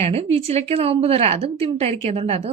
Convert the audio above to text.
ബീച്ചിലൊക്കെ നോമ്പ് തുറ അത് ബുദ്ധിമുട്ടായിരിക്കും. അതുകൊണ്ട് അത്.